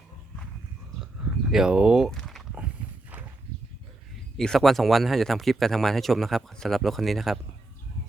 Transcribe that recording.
เดี๋ยว อีกสักวันสองวันนะฮะจะทำคลิปการทำงานให้ชมนะครับสำหรับรถคันนี้นะครับ